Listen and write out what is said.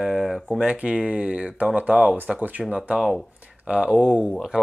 Como é que tá o Natal? Você está curtindo o Natal? Ou aquela